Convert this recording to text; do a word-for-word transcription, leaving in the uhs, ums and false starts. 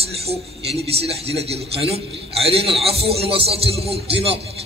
نسلحوا يعني بسلاح ديالنا ديال القانون. علينا نعرفوا المساطر المنظمة.